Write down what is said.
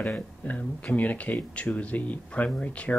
To communicate to the primary care.